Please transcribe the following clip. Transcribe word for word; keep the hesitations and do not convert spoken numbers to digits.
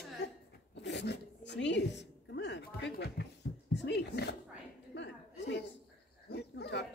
Sneeze. Come on, big one. Sneeze. Come on, sneeze. No talk.